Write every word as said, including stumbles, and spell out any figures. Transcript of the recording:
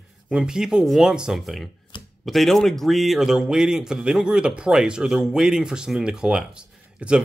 When people want something, but they don't agree, or they're waiting for, they don't agree with the price, or they're waiting for something to collapse. It's a